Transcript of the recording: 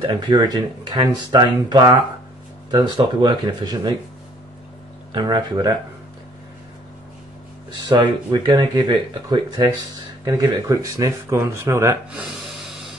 And Purigen can stain, but doesn't stop it working efficiently, and we're happy with that. So we're going to give it a quick test, going to give it a quick sniff. Go on, smell that.